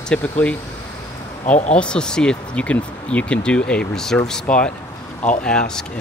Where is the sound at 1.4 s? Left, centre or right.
Centre.